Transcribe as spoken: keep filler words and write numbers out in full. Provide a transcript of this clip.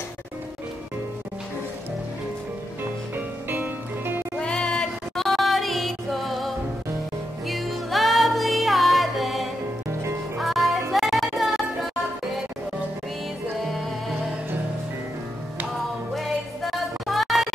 Puerto Rico, you lovely island, island of tropical breezes. Always the